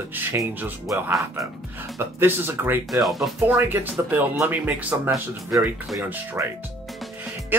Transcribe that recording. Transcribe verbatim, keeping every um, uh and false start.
The changes will happen. But this is a great bill. Before I get to the bill, let me make some message very clear and straight.